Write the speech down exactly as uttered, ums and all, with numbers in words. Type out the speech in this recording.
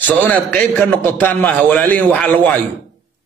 Soo inaad qayb ka noqotaan maaha walaalihiin waxaa lagu hayo.